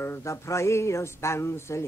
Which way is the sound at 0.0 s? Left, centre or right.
Left.